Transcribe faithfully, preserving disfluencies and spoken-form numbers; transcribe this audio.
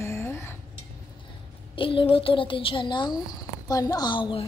Iluluto natin siya ng one hour.